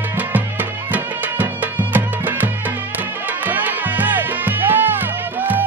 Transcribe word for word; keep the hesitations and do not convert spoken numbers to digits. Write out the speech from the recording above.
(no speech)